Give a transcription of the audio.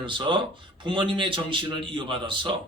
부모님의 정신을 이어받아서.